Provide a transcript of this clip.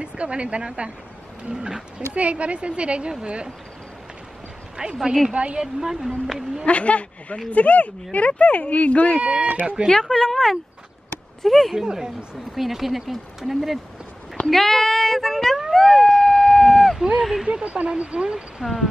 Let's go, panin tanaw ta. Sensei, pare sensei, daijoubu. Ay, bayad-bayad man, 100 yen. Sige, irete. Igoy. Kaya ko lang man. Sige. Okay na, okay na, okay. 100. Guys, ang ganda! Uy, thank you to tanan ha.